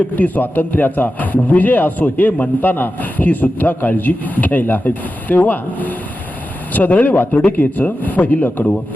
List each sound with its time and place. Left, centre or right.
0.2 s a man's voice: left